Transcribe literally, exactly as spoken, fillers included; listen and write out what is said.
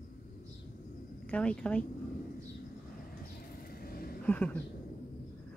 かわいいかわいい。